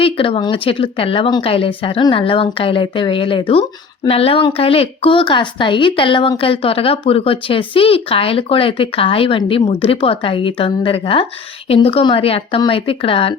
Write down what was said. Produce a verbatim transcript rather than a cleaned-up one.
ఇక్కడ వంగ చెట్లు తెల్ల వంకాయలు వేశారు, నల్ల వంకాయలు అయితే వేయలేదు. నల్ల వంకాయలు ఎక్కువ కాస్తాయి, తెల్ల వంకాయలు త్వరగా పురుగు వచ్చేసి కాయలు కూడా అయితే కాయవండి, ముదిరిపోతాయి తొందరగా. ఎందుకో మరి అత్తమ్మ అయితే ఇక్కడ.